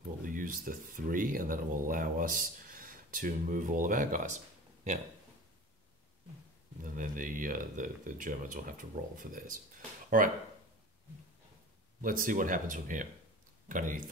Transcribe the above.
We'll use the 3, and that will allow us to move all of our guys. Yeah. And then the Germans will have to roll for theirs. All right. Let's see what happens from here. Got any